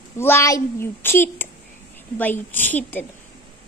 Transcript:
Lied, you cheat. But you cheated.